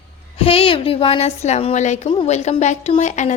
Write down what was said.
Hey everyone, আসসালামু আলাইকুম, welcome back to my.